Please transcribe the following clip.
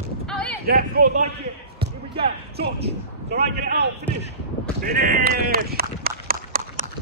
Out here. Yeah, good, like it. Here we go. Touch. It's all right, get it out. Finish. Finish.